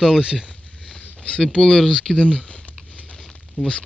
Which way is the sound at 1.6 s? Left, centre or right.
Centre.